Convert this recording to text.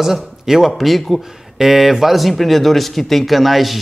Eu aplico. Vários empreendedores que têm canais.